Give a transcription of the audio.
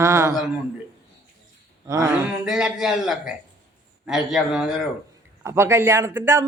മുണ്ട്. അന്ന് മുണ്ട് ചട്ടയൊക്കെ നയിക്കാൻ മോതിരവും. അപ്പൊ കല്യാണത്തിന്റെ.